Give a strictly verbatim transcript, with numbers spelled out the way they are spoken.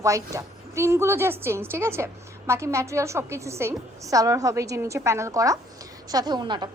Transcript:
হোয়াইটটা, প্রিন্টগুলো just change, ঠিক আছে? বাকি ম্যাটেরিয়াল সব কিছু সেম। সালোয়ার হবে এই যে নিচে প্যানেল করা, সাথে ওড়নাটা।